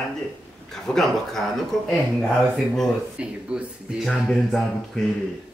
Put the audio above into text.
Kavuga ngo akantu ko. Ngaho se boss. Boss. Icya mbere nzagutwerera.